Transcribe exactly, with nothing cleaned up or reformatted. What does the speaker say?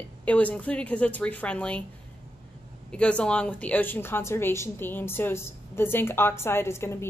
It was included because it's reef friendly. It goes along with the ocean conservation theme, so the zinc oxide is gonna be